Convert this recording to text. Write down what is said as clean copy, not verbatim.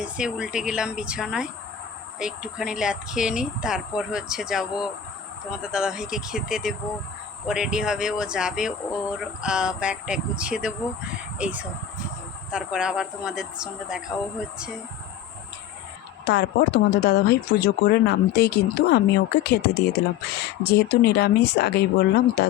এসে উল্টে গেলাম বিছানায়, একটুখানি ল্যাদ খেয়ে নিই, তারপর হচ্ছে যাব তোমাদের দাদাভাইকে খেতে দেবো। ও রেডি হবে, ও যাবে, ওর ব্যাগ ট্যাগ গুছিয়ে দেবো, এইসব। তারপর আবার তোমাদের সঙ্গে দেখাও হচ্ছে। তারপর তোমাদের দাদাভাই পুজো করে নামতেই কিন্তু আমি ওকে খেতে দিয়ে দিলাম। যেহেতু নিরামিষ আগেই বললাম, তার।